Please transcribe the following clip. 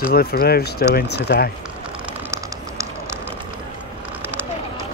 Deliveroo's doing today.